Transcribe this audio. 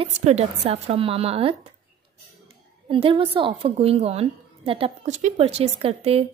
Next products are from Mamaearth and there was an offer going on that आप कुछ भी purchase करते।